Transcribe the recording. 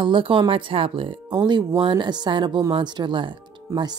I look on my tablet, only one assignable monster left, my